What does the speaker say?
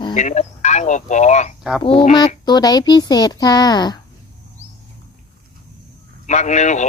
เป็นแนวทางโอปอ ครับ ปู่มักตัวใดพิเศษค่ะ มัก 16